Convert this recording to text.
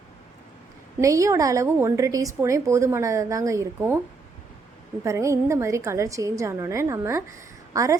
நெய்யோட அளவு 1.5 டீஸ்பூனே போதுமானதாக தாங்க இருக்கும். பாருங்கள், இந்த மாதிரி கலர் சேஞ்ச் ஆனோடனே நம்ம அரை